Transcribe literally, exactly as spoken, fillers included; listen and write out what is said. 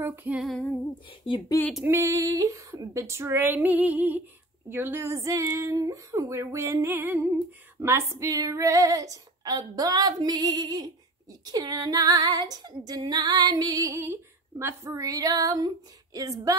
Broken. You beat me, betray me. You're losing, we're winning. My spirit above me. You cannot deny me. My freedom is.